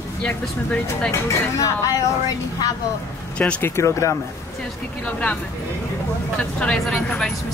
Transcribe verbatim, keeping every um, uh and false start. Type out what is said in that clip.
Jakbyśmy byli tutaj dłużej, to I already have a Ciężkie kilogramy. Ciężkie kilogramy. Przedwczoraj zorientowaliśmy.